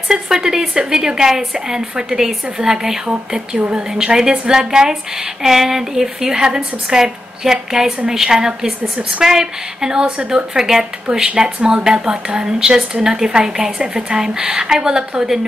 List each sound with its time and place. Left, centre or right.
0.1 s a woman's voice: centre
10.5 s a woman's voice: centre
11.1 s a woman's voice: right